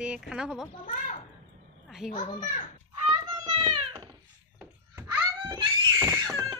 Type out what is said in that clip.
খানাও হ'ব। আহি গ'ল।